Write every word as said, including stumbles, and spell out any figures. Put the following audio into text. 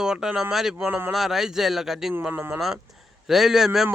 ஒட்டின மாதிரி போனோம்னா ரைட் சைடில் கட்டிங் பண்ணோம்னா ரயில்வே மேம்பா.